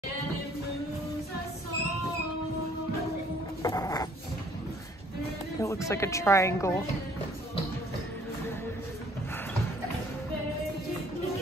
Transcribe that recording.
It looks like a triangle.